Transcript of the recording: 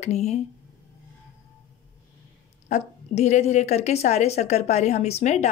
रखनी है। अब धीरे धीरे करके सारे शक्करपारे हम इसमें